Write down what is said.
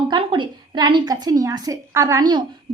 অজ্ঞান করে রানীর কাছে নিয়ে আসে। আর রানীও।